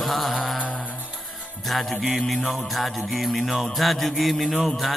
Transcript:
Heart. That you give me no, that you give me no, that you give me no, that.